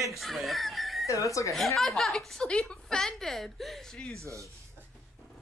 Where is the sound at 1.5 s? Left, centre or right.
Centre.